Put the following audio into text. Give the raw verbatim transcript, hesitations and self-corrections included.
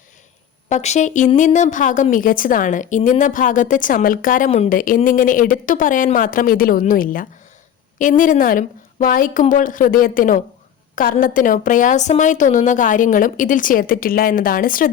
പക്ഷേ ഇന്നിന്ന ഭാഗം മികച്ചതാണ്, ഇന്നിന്ന ഭാഗത്ത് ചമൽക്കാരമുണ്ട് എന്നിങ്ങനെ എടുത്തു പറയാൻ മാത്രം ഇതിലൊന്നുമില്ല. എന്നിരുന്നാലും വായിക്കുമ്പോൾ ഹൃദയത്തിനോ കർണത്തിനോ പ്രയാസമായി തോന്നുന്ന കാര്യങ്ങളും ഇതിൽ ചേർത്തിട്ടില്ല എന്നതാണ് ശ്രദ്ധ.